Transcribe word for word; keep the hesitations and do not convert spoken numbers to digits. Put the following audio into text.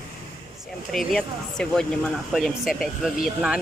Всем привет! Сегодня мы находимся опять во Вьетнаме.